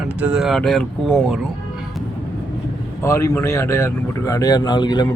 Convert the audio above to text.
அடுத்தது அடையார் கூவம் வரும். பாரிமுனை அடையாறுன்னு போட்டிருக்கு. அடையார் 4 கிலோமீட்டர்.